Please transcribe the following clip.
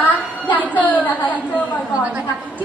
อยากเจอนะคะอยากเจอบ่อยๆนะคะ